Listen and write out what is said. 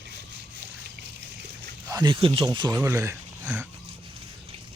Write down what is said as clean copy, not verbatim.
อันนี้ขึ้นทรงสวยมาเลยนะฮะ